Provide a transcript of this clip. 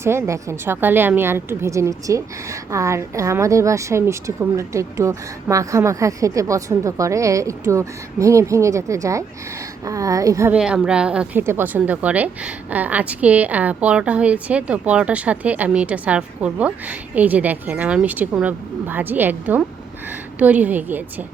দেখেন সকালে আমি আর একটু ভেজে নিচ্ছি। আর আমাদের বাসায় মিষ্টি কুমড়োটা একটু মাখা মাখা খেতে পছন্দ করে, একটু ভেঙে ভেঙে যেতে যায়, এভাবে আমরা খেতে পছন্দ করে। আজকে পরোটা হয়েছে, তো পরোটার সাথে আমি এটা সার্ভ করব। এই যে দেখেন আমার মিষ্টি কুমড়া ভাজি একদম তৈরি হয়ে গিয়েছে।